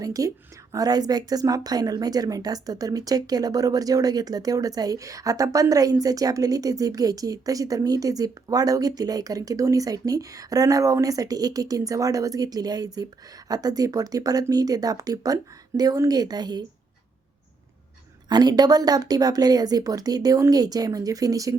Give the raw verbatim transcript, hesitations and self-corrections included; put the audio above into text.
की राईस बॅगचंच माप final measurement असतं. तर मी चेक केलं, बरोबर जेवढं घेतलं तेवढंच आहे. आता पंधरा इंचाची आपल्याला इथे झीप घ्यायची. तशी तर मी इथे झीप वाढव घेतलेली आहे, कारण की दोन्ही साईडनी रनर वावण्यासाठी एक एक इंच वाढवच घेतलेली आहे झीप. आता झीपवरती परत मी इथे दाबटीप पण देऊन घेत आहे आणि डबल दाबटीप आपल्याला या झीपवरती देऊन घ्यायची आहे, म्हणजे फिनिशिंग.